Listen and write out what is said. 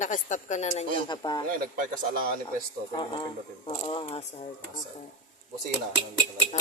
Naka-stop ka na, nandiyan ka pa. Ngayon, nagpark ka sa alanganin pwesto, pwede mo pindutin to. Oo, hazard. Okay. Busina, nandito na.